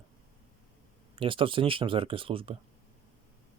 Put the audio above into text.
Я став цинічним за роки служби.